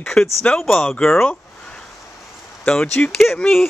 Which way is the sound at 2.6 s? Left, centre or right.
Left.